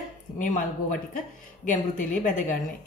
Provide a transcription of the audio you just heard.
මේ මල්ගෝවා ටික ගැඹුරු තෙලේ බැදගන්නේ.